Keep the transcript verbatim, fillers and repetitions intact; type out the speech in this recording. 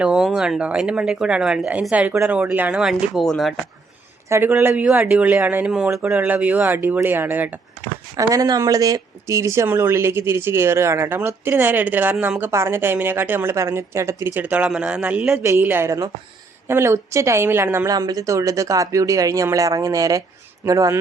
Long കണ്ടോ, അതിന്റെ മണ്ടയിൽ കൂടെയാണ് വണ്ടി, അതിന്റെ സൈഡിൽ കൂടെ റോഡിലാണ് വണ്ടി പോകുന്നത് കേട്ടോ. സൈഡിൽ കൂടെയുള്ള വ്യൂ അടിപൊളിയാണ്, അതിന് മുകളിൽ കൂടെയുള്ള വ്യൂ അടിപൊളിയാണ് കേട്ടോ. അങ്ങനെ നമ്മളിതേ തിരിച്ച് നമ്മൾ ഉള്ളിലേക്ക് തിരിച്ച് കയറുകയാണ് കേട്ടോ. നമ്മൾ ഒത്തിരി നേരം എടുത്തില്ല, കാരണം നമുക്ക് പറഞ്ഞ ടൈമിനെക്കാട്ടി നമ്മൾ പറഞ്ഞു ചേട്ടാ തിരിച്ചെടുത്തോളാൻ പറഞ്ഞു. നല്ല വെയിലായിരുന്നു. നമ്മൾ ഉച്ച ടൈമിലാണ് നമ്മൾ അമ്പലത്തിൽ തൊഴുത് കാപ്പി കുടി കഴിഞ്ഞ് നമ്മൾ ഇറങ്ങി നേരെ ഇങ്ങോട്ട് വന്ന്.